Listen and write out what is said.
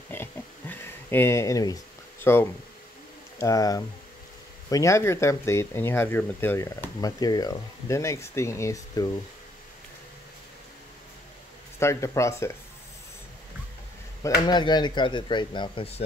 Anyways, so when you have your template and you have your material, the next thing is to start the process. But I'm not going to cut it right now because